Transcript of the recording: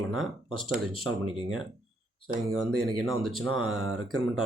First அதை install பண்ணிக்கோங்க. So இங்கே வந்து எனக்கு என்ன வந்துச்சுன்னா ரெக்யர்மெண்ட்.